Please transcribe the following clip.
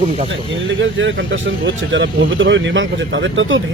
কাজ করবো। ইনলিগাল যারা কনস্ট্রাকশন করছে, যারা অবৈধভাবে নির্মাণ করছে, তাদেরটা তো।